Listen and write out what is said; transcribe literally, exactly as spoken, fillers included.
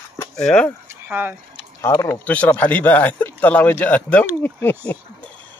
إيه؟ حار. حر وبتشرب حليب قاعد. طلع وجه آدم.